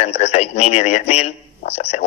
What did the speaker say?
Entre 6.000 y 10.000, o sea, según.